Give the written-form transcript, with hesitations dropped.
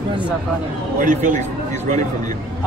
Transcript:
Stop running. Why do you feel he's running from you?